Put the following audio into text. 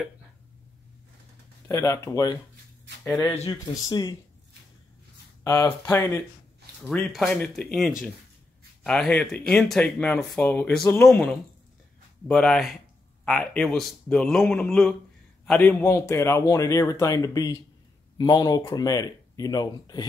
That out the way. And as you can see, I've repainted the engine. I had the intake manifold. It's aluminum, but it was the aluminum look. I didn't want that. I wanted everything to be monochromatic. You know, the